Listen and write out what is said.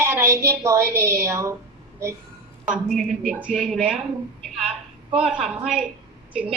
อะไรเรียบร้อยแล้ว นี่มันติดเชื้ออยู่แล้ว นะคะก็ทำให้ถึงแม้